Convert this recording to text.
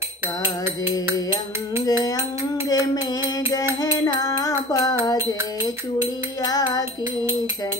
बाजे अंग अंग में गहना, बाजे चूड़िया की।